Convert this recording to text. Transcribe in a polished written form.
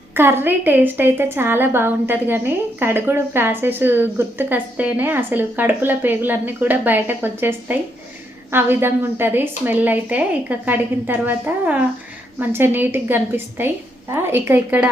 Curry taste అయితే చాలా బాగుంటుంది, కానీ కడుగుడు ప్రాసెస్ గుర్తుకొస్తేనే అసలు కడుపుల పేగులన్నీ కూడా బయటకు వచ్చేస్తాయి, ఆ విధంగా ఉంటుంది స్మెల్ అయితే. ఇక కడిగిన తర్వాత మంచిగా నీట్గా కనిపిస్తాయి. ఇక ఇక్కడ.